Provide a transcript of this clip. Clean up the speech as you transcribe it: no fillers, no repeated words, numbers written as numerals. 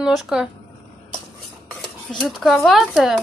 Немножко жидковатая.